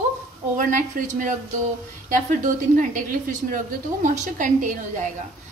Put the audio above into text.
Overnight fridge में रख दो या फिर 2-3 घंटे के लिए फ्रिज में रख दो, तो वो मॉइस्चर कंटेन हो जाएगा।